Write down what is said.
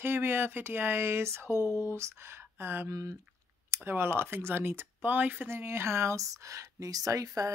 Interior videos, hauls. There are a lot of things I need to buy for the new house, new sofa,